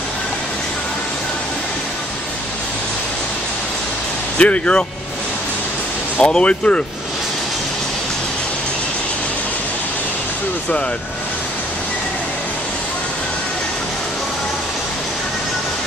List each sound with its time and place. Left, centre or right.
4.4 s speech: left
6.1 s speech: left